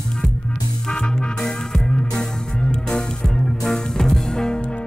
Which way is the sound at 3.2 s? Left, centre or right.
Centre.